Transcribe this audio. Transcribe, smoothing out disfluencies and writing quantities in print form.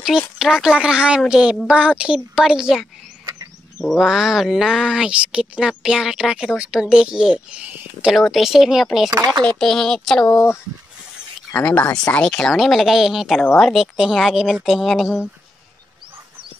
तो एक ट्रक लग रहा है मुझे, बहुत ही बढ़िया। वाह नाइस, कितना प्यारा ट्रक है दोस्तों, देखिए। चलो तो इसे भी अपने इसमें रख लेते हैं। चलो हमें बहुत सारे खिलौने मिल गए हैं, चलो और देखते हैं आगे मिलते हैं या नहीं।